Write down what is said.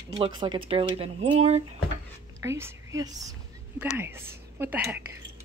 Looks like it's barely been worn. Are you serious? You guys, what the heck?